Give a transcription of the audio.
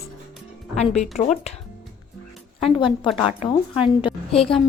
and beetroot and one potato. And ಈಗ.